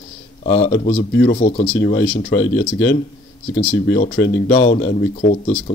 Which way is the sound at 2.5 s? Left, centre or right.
Left.